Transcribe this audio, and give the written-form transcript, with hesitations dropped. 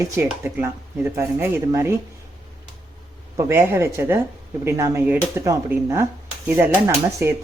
எடுத்துக்கலாம். இது பாருங்கள், இது மாதிரி இப்போ வேக வச்சதை இப்படி நாம் எடுத்துட்டோம் அப்படின்னா இதெல்லாம் நம்ம சேர்த்து.